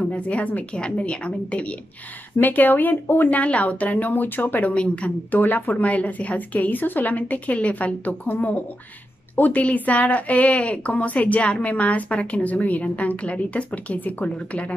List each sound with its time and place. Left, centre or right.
0.0 s speech: left
2.3 s a woman's voice: left